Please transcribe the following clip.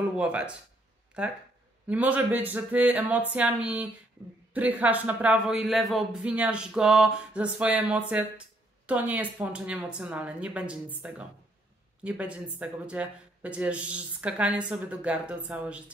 Ewoluować, tak? Nie może być, że ty emocjami prychasz na prawo i lewo, obwiniasz go za swoje emocje. To nie jest połączenie emocjonalne. Nie będzie nic z tego. Nie będzie nic z tego. Będzie skakanie sobie do gardła całe życie.